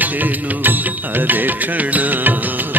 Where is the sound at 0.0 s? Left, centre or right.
Right.